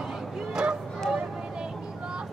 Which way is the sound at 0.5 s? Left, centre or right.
Centre.